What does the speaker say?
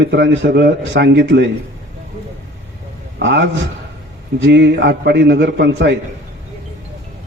मित्रांनी सगळं सांगितलंय. आज जी आटपाडी नगरपंचायत.